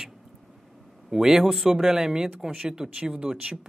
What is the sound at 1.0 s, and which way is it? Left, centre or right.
Speech, centre.